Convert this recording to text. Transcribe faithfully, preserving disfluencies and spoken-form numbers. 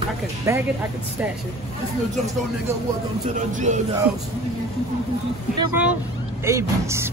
I could bag it, I could stash it. This little jump store nigga, welcome to the jug house. Here, bro. They be.